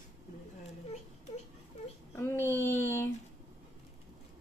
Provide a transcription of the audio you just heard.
Ami.